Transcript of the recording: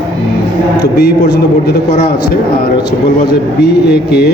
তো বি পর্যন্ত বর্ধিত করা আছে। আর হচ্ছে বলবো যে বি এ কে।